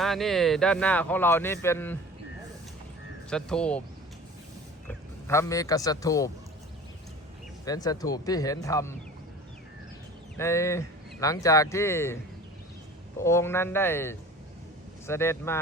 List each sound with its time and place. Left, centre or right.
0.0 s speech: centre
3.2 s speech: centre
4.9 s speech: centre
7.6 s speech: centre
10.3 s speech: centre
13.1 s speech: centre